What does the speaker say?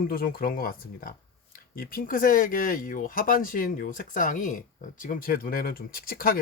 좀 그런 것 같습니다. 이 핑크색의 이 하반신 요 색상이 지금 제 눈에는 좀 칙칙하게.